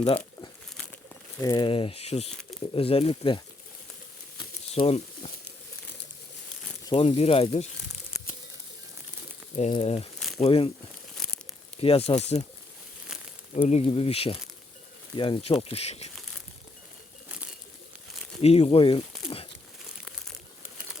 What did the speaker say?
Da şu özellikle son bir aydır koyun piyasası ölü gibi bir şey. Yani çok düşük. İyi koyun.